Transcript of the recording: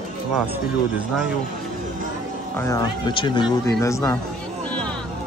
Vas svi ljudi znaju, a ja većinu ljudi ne znam.